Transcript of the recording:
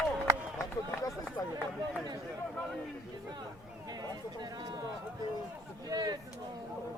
A to druga asysta jebany.